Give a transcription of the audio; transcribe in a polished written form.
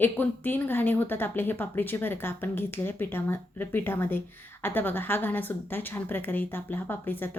एकूण 3 घाणे होतात आपले हे पापडीचे बरं का आपण घेतलेल्या पिठामध्ये. आता बघा हा घाणासुद्धा छान प्रकारे इथं आपला हा पापडीचा.